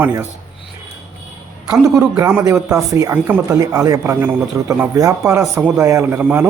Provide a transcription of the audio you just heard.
News. Kandukur గ్రామదేవత శ్రీ అంకమ్మ తల్లి ఆలయ ప్రాంగణంలో జరుగుతున్న వ్యాపార సముదాయాల నిర్మాణం.